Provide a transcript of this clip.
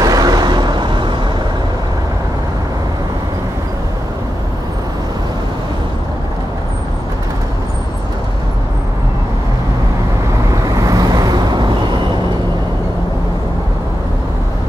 (no speech)